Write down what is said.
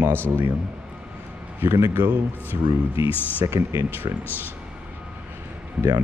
Mausoleum, you're going to go through the second entrance down.